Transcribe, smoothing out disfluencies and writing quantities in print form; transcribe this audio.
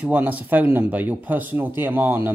One, that's a phone number, your personal DMR number.